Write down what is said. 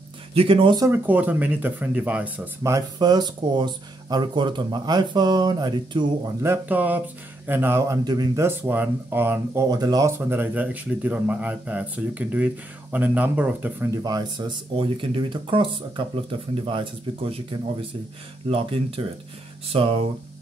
You can also record on many different devices. My first course, I recorded on my iPhone, I did two on laptops, and now I'm doing this one on, or the last one that I actually did on my iPad. So you can do it on a number of different devices, or you can do it across a couple of different devices because you can obviously log into it. So